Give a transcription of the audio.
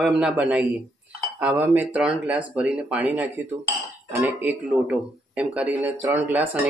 એમના બનાવીએ. આવા મેં 3 ગ્લાસ ભરીને પાણી નાખ્યું હતું અને એક લોટો, એમ કરીને 3 ગ્લાસ અને